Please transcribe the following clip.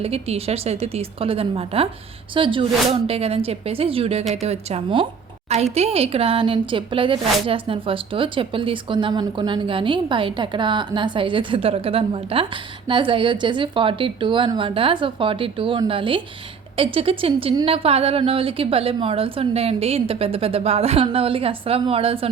T shirts అయితే తీసుకోలేదనమాట. So జూడియోలో ఉంటాయి కదని చెప్పేసి జూడియోకి అయితే వచ్చాము. అయితే ఇక్కడ నేను చెప్పులు అయితే ట్రై చేస్తున్నాను. ఫస్ట్ చెప్పులు తీసుకుందాం అనుకున్నాను, కానీ బయట అక్కడ నా సైజ్ అయితే దొరకదనమాట. నా సైజ్ వచ్చేసి 42 అనమాట. సో 42 ఉండాలి. హెచ్చక చిన్న చిన్న పాదాలు ఉన్న వాళ్ళకి భలే మోడల్స్ ఉంటాయండి. ఇంత పెద్ద పెద్ద పాదాలు ఉన్న వాళ్ళకి అసలు మోడల్స్.